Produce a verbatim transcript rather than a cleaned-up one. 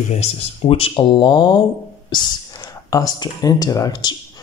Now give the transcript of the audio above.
Devices which allows us to interact.